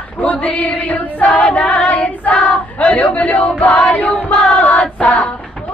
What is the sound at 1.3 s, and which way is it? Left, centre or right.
Female singing, left.